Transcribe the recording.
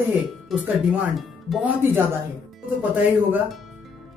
है, उसका डिमांड बहुत ही ज्यादा है, तो पता ही होगा।